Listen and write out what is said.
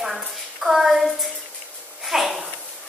Colt, Henio.